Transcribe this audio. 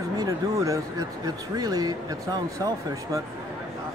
Me to do this, it's really, it sounds selfish, but